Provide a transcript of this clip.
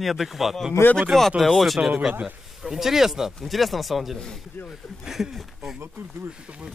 Неадекватно. Неадекватная, очень неадекватная. Интересно, интересно на самом деле.